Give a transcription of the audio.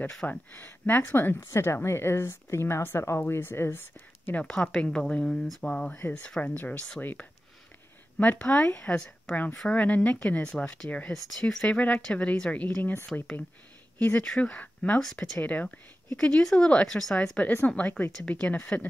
Good fun. Maxwell, incidentally, is the mouse that always is, popping balloons while his friends are asleep. Mudpie has brown fur and a nick in his left ear. His two favorite activities are eating and sleeping. He's a true mouse potato. He could use a little exercise, but isn't likely to begin a fitness